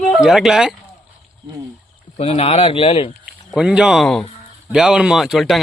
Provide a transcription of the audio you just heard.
இறக்கல. கொஞ்சம் நாரா இருக்குல்ல. கொஞ்சம் வேவணுமா சொல்லிட்டாங்க.